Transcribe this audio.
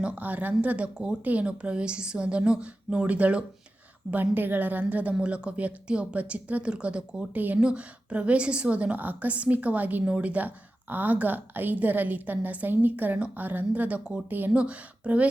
ಆ ರಂಧ್ರದ ಕೋಟೆಯನ್ನು ಪ್ರವೇಶಿಸುವುದನ್ನು ನೋಡಿದಳು. ಬಂಡೆಗಳ ರಂಧ್ರದ ಮೂಲಕ ವ್ಯಕ್ತಿಯೊಬ್ಬ ಚಿತ್ರದುರ್ಗದ ಕೋಟೆಯನ್ನು ಪ್ರವೇಶಿಸುವುದನ್ನು ಆಕಸ್ಮಿಕವಾಗಿ ನೋಡಿದ. ಆಗ ಹೈದರಲಿ ತನ್ನ ಸೈನಿಕರನ್ನು ಆ ರಂಧ್ರದ ಕೋಟೆಯನ್ನು.